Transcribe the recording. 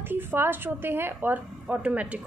ही fast होते हैं और ऑटोमेटिक।